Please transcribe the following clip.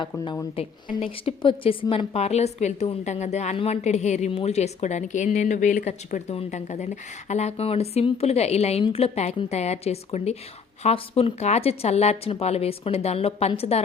కాకుండా ఉంటాయి. And next tip వచ్చేసి మనం పార్లర్స్కి వెళ్తూ ఉంటాం కదా, unwanted hair remove చేసుకోవడానికి ఎన్నెన్నో వేలు ఖర్చు పెడుతూ ఉంటాం కదండి. అలా కాకుండా సింపుల్గా ఇలా ఇంట్లో ప్యాకింగ్ తయారు చేసుకోండి. హాఫ్ స్పూన్ కాచి చల్లార్చిన పాలు వేసుకోండి. దానిలో పంచదార.